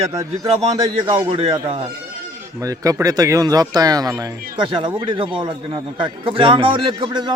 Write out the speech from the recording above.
आता जित्रा बांधायची एक अवघड आहे आता. म्हणजे कपडे तर घेऊन झोपता येणार नाही. कशाला उघडे झोपावं लागते ना आता. काय कपडे अंगावरले कपडे.